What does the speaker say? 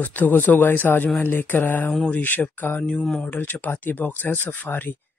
दोस्तों को so guys आज मैं लेकर आया हूँ ऋषभ का न्यू मॉडल चपाती बॉक्स है सफारी।